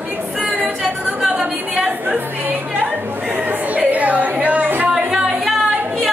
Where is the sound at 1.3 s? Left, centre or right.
Right.